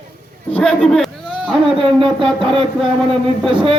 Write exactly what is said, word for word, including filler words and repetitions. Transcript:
সে দিবে। আমাদের নেতা তারেক রহমানের নির্দেশে।